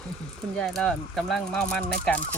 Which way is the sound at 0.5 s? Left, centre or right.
Centre.